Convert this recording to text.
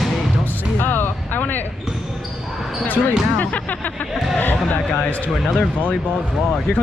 Hey, don't say that. Oh, I want to. Too late now. Welcome back, guys, to another volleyball vlog. Here comes.